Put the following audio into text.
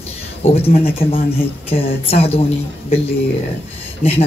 وبتمنى كمان هيك تساعدوني باللي نحن.